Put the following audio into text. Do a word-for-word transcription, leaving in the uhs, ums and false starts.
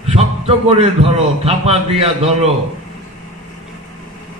শক্ত করে ধরো, থাপা দিয়া ধরো।